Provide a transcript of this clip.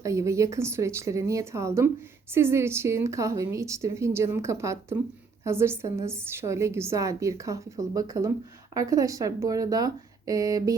Ayı ve yakın süreçlere niyet aldım. Sizler için kahvemi içtim, fincanımı kapattım. Hazırsanız şöyle güzel bir kahve falı bakalım. Arkadaşlar bu arada.